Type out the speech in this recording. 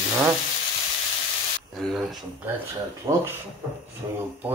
And then so that's how it looks. So you put.